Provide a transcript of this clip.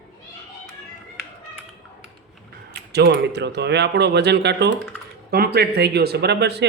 જુઓ મિત્રો, તો હવે આપણો વજન કાંટો કમ્પ્લીટ થઈ ગયો છે, બરાબર છે.